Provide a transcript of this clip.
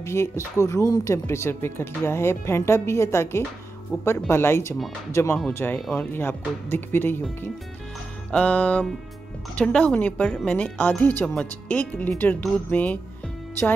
ये इसको room temperature पे कर लिया है, फेंटा भी है ताकि ऊपर बलाई जमा हो जाए और ये आपको दिख भी रही होगी। ठंडा होने पर मैंने आधी चम्मच 1 लीटर दूध में चाय।